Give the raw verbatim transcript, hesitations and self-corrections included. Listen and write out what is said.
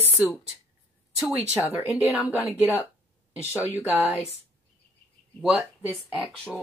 Suit to each other. And then I'm gonna get up and show you guys what this actual